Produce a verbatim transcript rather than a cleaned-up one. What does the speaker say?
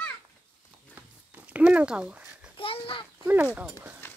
Menang kau. Menang kau.